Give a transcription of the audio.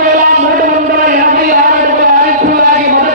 386 అడుగుల 6 ఇంచులు లాగి.